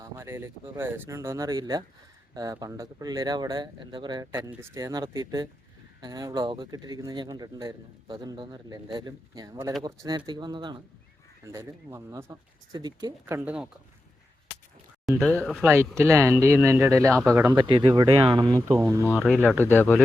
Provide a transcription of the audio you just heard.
ആ മലയിലേക്ക് ഇപ്പോൾ പ്രവേശനം ഉണ്ടോയെന്ന് അറിയില്ല. പണ്ടൊക്കെ പിള്ളേർ അവിടെ എന്താ പറയുക ടെൻറ്റ് സ്റ്റേ നടത്തിയിട്ട് അങ്ങനെ വ്ളോഗൊക്കെ ഇട്ടിരിക്കുന്നത് ഞാൻ കണ്ടിട്ടുണ്ടായിരുന്നു. അപ്പോൾ അതുണ്ടോയെന്ന് അറിയില്ല. എന്തായാലും ഞാൻ വളരെ കുറച്ച് നേരത്തേക്ക് വന്നതാണ്. എന്തായാലും വന്ന സ്ഥിതിക്ക് കണ്ടു നോക്കാം. പണ്ട് ഫ്ലൈറ്റ് ലാൻഡ് ചെയ്യുന്നതിന്റെ ഇടയിൽ അപകടം പറ്റിയത് ഇവിടെയാണെന്ന് തോന്നുന്നു, അറിയില്ല കേട്ടോ. ഇതേപോലെ.